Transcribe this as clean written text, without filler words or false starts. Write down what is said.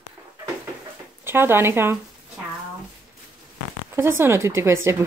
Ciao Danica. Ciao. Cosa sono tutte queste